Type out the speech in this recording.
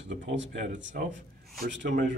To the PulsePad itself, we're still measuring.